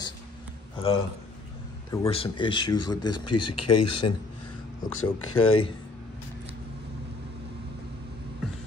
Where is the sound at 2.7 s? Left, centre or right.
Left.